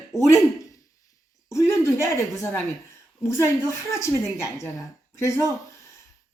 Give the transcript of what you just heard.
오랜 훈련도 해야 돼, 그 사람이. 목사님도 하루아침에 된 게 아니잖아. 그래서.